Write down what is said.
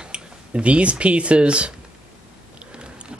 These pieces